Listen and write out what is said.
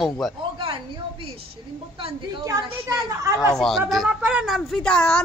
Comunque. O carni o pisci, l'importanti è ca una scegli. Allora, si propriu a parrari,